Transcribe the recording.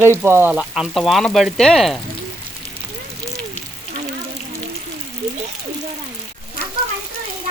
అయిపోవాల అంత వాన పడితే.